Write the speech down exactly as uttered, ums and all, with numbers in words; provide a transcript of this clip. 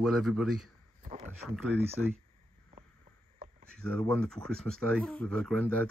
Well, everybody, as you can clearly see, she's had a wonderful Christmas day with her granddad.